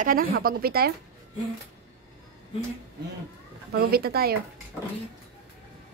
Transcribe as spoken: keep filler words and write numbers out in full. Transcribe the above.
Ka na, mapagupit tayo. Pagupit na tayo.